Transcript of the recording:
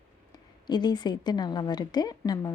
இதை சேர்த்து நல்லா வறுத்து நம்ம.